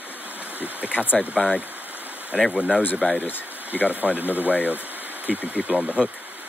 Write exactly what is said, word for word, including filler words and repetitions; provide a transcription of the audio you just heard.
The cat's out the bag and everyone knows about it. You got to find another way of keeping people on the hook.